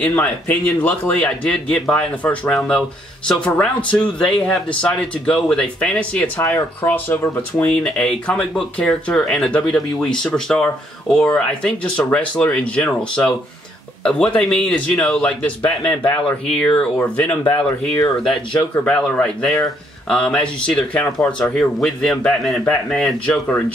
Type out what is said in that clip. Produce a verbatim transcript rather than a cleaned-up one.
In my opinion. Luckily, I did get by in the first round, though. So for round two, they have decided to go with a fantasy attire crossover between a comic book character and a W W E superstar, or I think just a wrestler in general. So what they mean is, you know, like this Batman Balor here, or Venom Balor here, or that Joker Balor right there. Um, as you see, their counterparts are here with them, Batman and Batman, Joker and